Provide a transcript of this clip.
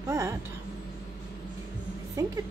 But I think it